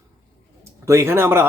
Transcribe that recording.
তো এখানে আমরা